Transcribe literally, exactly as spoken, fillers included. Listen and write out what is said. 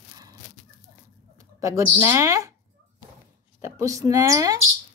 Pagod na? Tapos na?